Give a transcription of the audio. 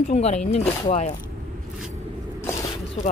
중간에 있는 게 좋아요. 배수가.